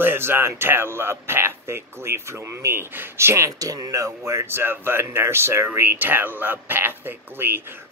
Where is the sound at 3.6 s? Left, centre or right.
Right.